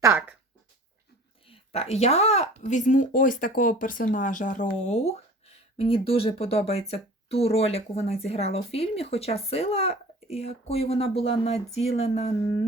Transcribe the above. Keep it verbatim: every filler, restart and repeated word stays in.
Так. Так, я візьму ось такого персонажа Роуг. Мені дуже подобається ту роль, яку вона зіграла у фільмі, хоча сила, якою вона була наділена,